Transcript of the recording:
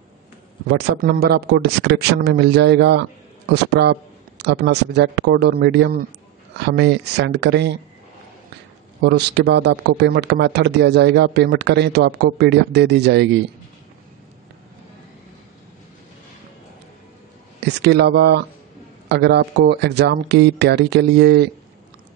WhatsApp number आपको description में मिल जाएगा, उस पर आप अपना सब्जेक्ट कोड और मीडियम हमें सेंड करें और उसके बाद आपको पेमेंट का मेथड दिया जाएगा। पेमेंट करें तो आपको PDF दे दी जाएगी। इसके अलावा अगर आपको एग्ज़ाम की तैयारी के लिए